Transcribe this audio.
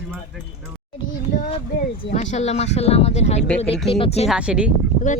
মাশাআল্লাহ মাশাআল্লাহ, আমাদের হাঁসগুলো দেখতেই পাচ্ছেন। কি হাঁস এটি? এগুলো?